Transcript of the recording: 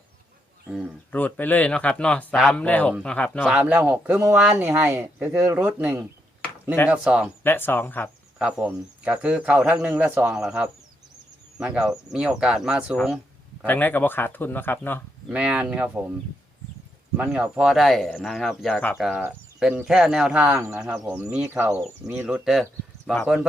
รูดไปเลยเนาะครับเนาะ3และ6เนาะครับเนาะ 3และ6คือเมื่อวานนี่ให้ก็คือรูท1 1กับ2 และ2ครับ ครับผมก็คือเข้าทั้ง1และ2แหละครับ มันก็มีโอกาสมาสูง ครับ จังไดก็บ่ขาดทุนเนาะครับเนาะ แมนครับผม มันก็พอได้นะครับ อยาก ครับ ก็เป็นแค่แนวทางนะครับ ผมมีเข้ามีหลุดเด้อบางคน